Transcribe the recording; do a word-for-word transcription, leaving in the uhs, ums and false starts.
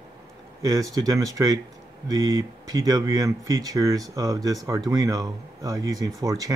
is to demonstrate the P W M features of this Arduino uh, using four channels.